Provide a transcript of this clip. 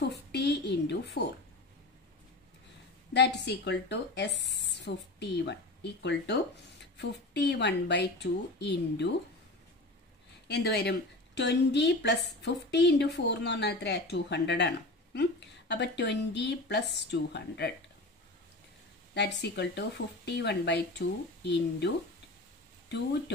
50 into 4, that is equal to S51 equal to 51 by 2 into എന്ത് വരും? 20 plus 50 into 4 എന്ന് പറഞ്ഞാൽ എത്രയാണ്? 200 ആണ്. അപ്പോൾ 20 plus 200, that's equal to 51 by 2 into 2.